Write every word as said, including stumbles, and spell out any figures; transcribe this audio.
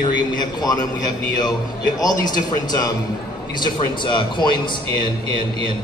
Ethereum, we have Quantum, we have Neo, we have all these different um, these different uh, coins and, and, and.